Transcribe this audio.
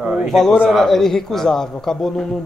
O valor era irrecusável, acabou não.